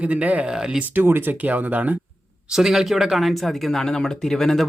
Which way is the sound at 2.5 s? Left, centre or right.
Centre.